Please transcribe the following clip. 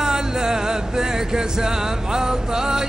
لبيك سبعة.